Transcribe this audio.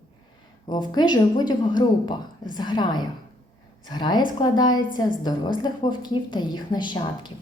Вовки живуть в групах, зграях. Зграя складається з дорослих вовків та їх нащадків.